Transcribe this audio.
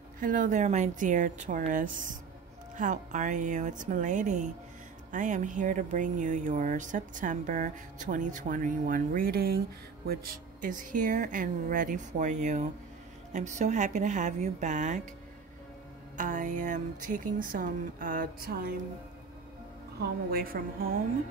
Hello there, my dear Taurus. How are you? It's Milady. I am here to bring you your September 2021 reading, which is here and ready for you. I'm so happy to have you back. I am taking some time home away from home.